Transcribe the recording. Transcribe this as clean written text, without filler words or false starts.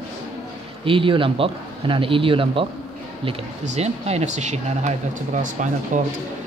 Iliolumbar، هنا iliolumbar ligament. زين، هاي نفس الشيء هنا، هاي vertebra، spinal cord.